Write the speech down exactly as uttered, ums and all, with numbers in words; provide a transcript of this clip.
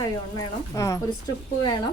Crayon വേണം, ഒരു strip വേണം.